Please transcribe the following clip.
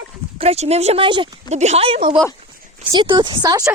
Коротше, ми вже майже добігаємо, бо всі тут. Саша.